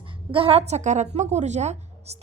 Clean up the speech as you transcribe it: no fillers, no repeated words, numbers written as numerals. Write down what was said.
घरात सकारात्मक ऊर्जा.